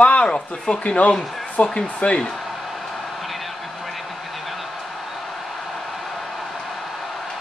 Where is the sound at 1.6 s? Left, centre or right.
Left.